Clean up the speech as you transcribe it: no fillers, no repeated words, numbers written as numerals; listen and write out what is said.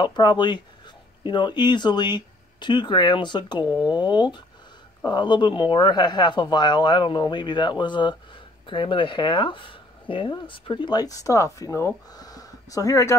Probably, you know, easily 2 grams of gold. A little bit more, half a vial. I don't know, maybe that was a gram and a half. Yeah, it's pretty light stuff, you know. So here I got